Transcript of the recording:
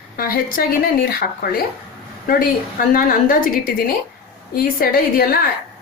ಹೆಚ್ಚಾಗಿನೇ ನೀರು ಹಾಕ್ಕೊಳ್ಳಿ. ನೋಡಿ, ನಾನು ಅಂದಾಜಿಗಿಟ್ಟಿದ್ದೀನಿ. ಈ ಸೆಡೆ ಇದೆಯಲ್ಲ.